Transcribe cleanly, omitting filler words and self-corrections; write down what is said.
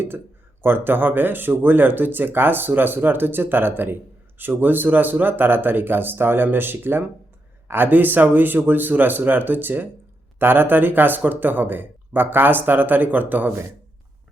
করতে হবে। সুগুল অর্থ হচ্ছে কাজ, সুরা সুরা অর্থ হচ্ছে তাড়াতাড়ি। সুগুল সুরা সুরা তাড়াতাড়ি কাজ। তাহলে আমরা শিখলাম আবি সাউই সুগুল সুরা সুরা অর্থ হচ্ছে তাড়াতাড়ি কাজ করতে হবে বা কাজ তাড়াতাড়ি করতে হবে।